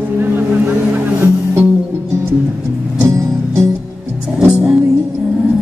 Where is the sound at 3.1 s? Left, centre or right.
Right.